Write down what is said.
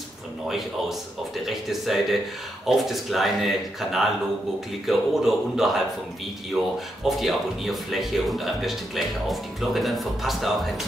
Von euch aus auf der rechten Seite auf das kleine Kanallogo klicken oder unterhalb vom Video auf die Abonnierfläche und am besten gleich auf die Glocke, dann verpasst ihr auch kein